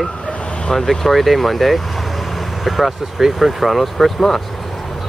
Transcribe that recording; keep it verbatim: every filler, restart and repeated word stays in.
On Victoria Day Monday, across the street from Toronto's first mosque.